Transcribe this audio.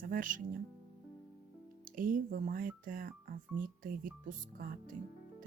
Завершення. І ви маєте вміти відпускати.